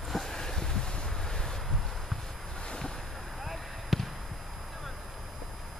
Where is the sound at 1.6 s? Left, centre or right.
Centre.